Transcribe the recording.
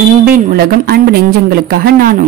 அன்பின் உலகம் அன்பு நெஞ்சங்களுக்காக நான்.